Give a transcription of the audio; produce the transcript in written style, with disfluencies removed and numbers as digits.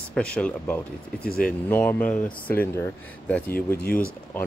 Special about it. It is a normal cylinder that you would use on.